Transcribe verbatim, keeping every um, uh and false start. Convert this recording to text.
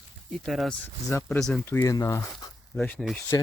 I teraz zaprezentuję na leśnej ścieżce.